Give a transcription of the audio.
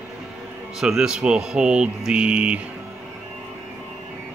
So this will hold the